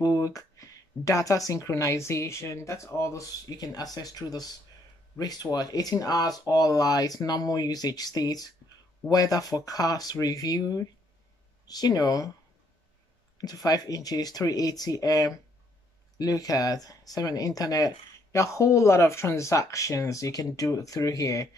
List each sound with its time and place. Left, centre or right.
0.0 s speech: left
13.4 s speech: left